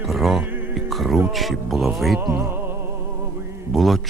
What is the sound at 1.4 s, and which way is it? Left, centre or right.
Speech, centre.